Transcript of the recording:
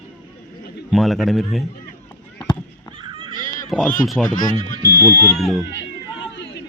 মাল একাডেমির হয়ে। পাওয়ারফুল শট এবং গোল করে দিল।